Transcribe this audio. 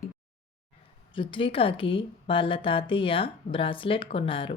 రుత్వికాకి వాళ్ళ తాతయ్య బ్రాస్లెట్ కొన్నారు.